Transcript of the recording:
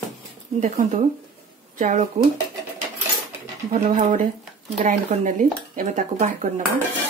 ଦେଖନ୍ତୁ, ଚାଉଳକୁ ଭଲ ଭାବରେ ଗ୍ରାଇଣ୍ଡ କରିନେଲି। ଏବେ ତାକୁ ବାହାର କରିନେବା।